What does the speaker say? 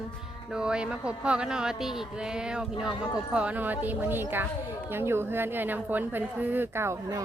โดยมาพบพ่อกับน้องอาตีอีกแล้ว พี่น้องมาพบพ่อน้องอาตีมื้อนี้กะยังอยู่เฮือนเอื้อยน้ำฝนเพิ่นคือเก่าพี่น้อง